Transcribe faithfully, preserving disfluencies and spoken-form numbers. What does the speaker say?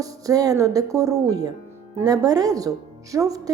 Сцену декорує, не березу жовте.